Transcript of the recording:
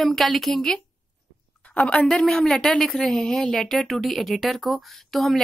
हम क्या लिखेंगे? अब अंदर में हम लेटर लिख रहे हैं, letter to the editor को, तो हम।